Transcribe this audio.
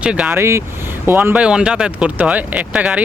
গাড়ি one by one যাতায়াত করতে হয়, একটা গাড়ি।